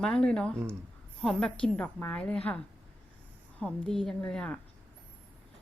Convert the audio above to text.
มากเลยเนาะ อืม หอมแบบกลิ่นดอกไม้เลยค่ะ หอมดีจังเลยอ่ะ